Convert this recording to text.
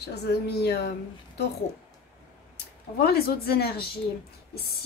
Chers amis taureaux, on va voir les autres énergies. Ici,